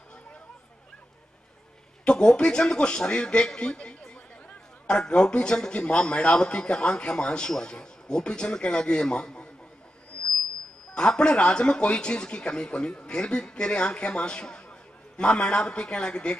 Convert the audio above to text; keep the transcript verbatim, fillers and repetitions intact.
तो गोपीचंद को शरीर देख की और गोपीचंद की मां मैणावती के आंखें में आंसू आ जाए। गोपीचंद कहने लगे, ये मां, अपने राज में कोई चीज की कमी को नहीं, फिर भी तेरे आंखें में आंसू। मां मैणावती कहने लगी, देख।